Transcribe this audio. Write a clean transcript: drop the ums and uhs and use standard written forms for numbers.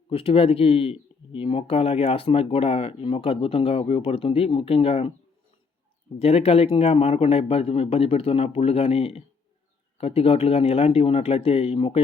కుష్టు వ్యాధికి ఈ మొక్క అలాగే ఆస్తమాకి కూడా ఈ మొక్క అద్భుతంగా ఉపయోగపడుతుంది. ముఖ్యంగా దీర్ఘకాలికంగా మానకుండా ఇబ్బంది పెడుతున్న పుళ్ళు కానీ, కత్తిఘాట్లు కానీ ఎలాంటివి ఉన్నట్లయితే ఈ మొక్క.